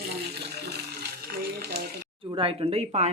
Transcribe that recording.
ചൂടായിട്ടുണ്ട്. ഈ പാൻ.